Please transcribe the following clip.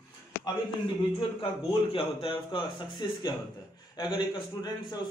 अब एक इंडिविजुअल का गोल क्या होता है, उसका सक्सेस क्या होता है। अगर एक स्टूडेंट है।